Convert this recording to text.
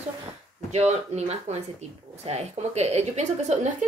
Yo ni más con ese tipo. O sea, es como que yo pienso que eso no es que